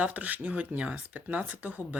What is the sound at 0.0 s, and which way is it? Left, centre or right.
Speech, right.